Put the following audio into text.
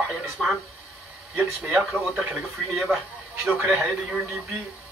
Dhismahan iyo dhismayaal kale oo dalka laga fulinayaba, sidoo kale hay-adda UNDP.